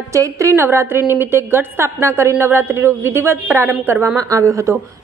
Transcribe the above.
ચૈત્રી નવરાત્રી નિમિત્તે ઘટ સ્થાપના કરી નવરાત્રીનો વિધિવત પ્રારંભ કરવામાં આવ્યો હતો.